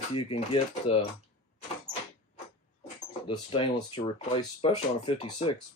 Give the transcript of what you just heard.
You can get the stainless to replace, especially on a 56.